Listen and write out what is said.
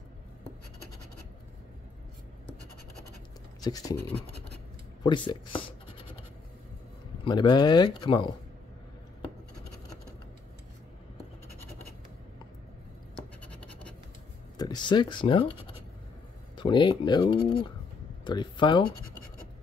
16. 46. Money bag, come on. 36, no. 28, no. 35.